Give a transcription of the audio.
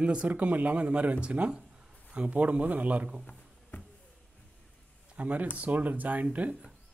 எந்த சுருக்கமும் இல்லாமல் இந்த மாதிரி வந்துச்சுன்னா அங்கே போடும்போது நல்லாயிருக்கும். அது மாதிரி ஷோல்டர் ஜாயிண்ட்டு.